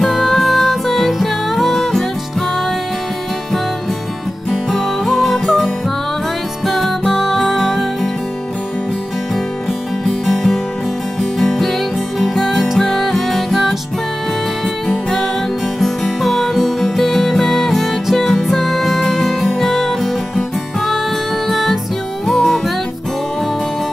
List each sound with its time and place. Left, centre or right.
0.0 s music: centre
4.5 s music: centre
10.2 s music: centre
14.9 s music: centre